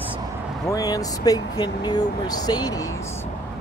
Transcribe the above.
Brand spanking new Mercedes.